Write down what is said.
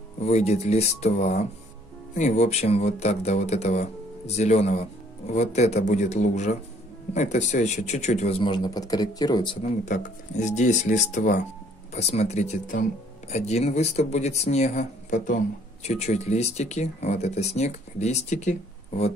Выйдет листва. И, в общем, вот так до вот этого зеленого. Вот это будет лужа. Это все еще чуть-чуть, возможно, подкорректируется. Но мы так. Здесь листва. Посмотрите, там один выступ будет снега. Потом чуть-чуть листики. Вот это снег, листики. Вот.